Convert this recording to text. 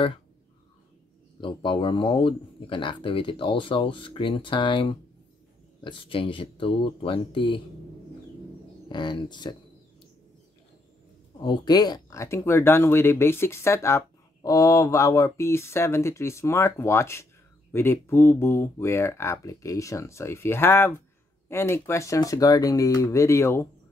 Low power mode, you can activate it also. Screen time, let's change it to 20 and set. Okay, I think we're done with the basic setup of our P73 smartwatch with the PubuWear application. So if you have any questions regarding the video,